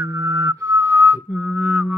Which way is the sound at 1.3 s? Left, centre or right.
Centre.